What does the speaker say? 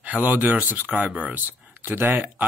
Hello dear subscribers, today